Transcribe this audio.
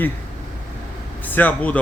Вся буда.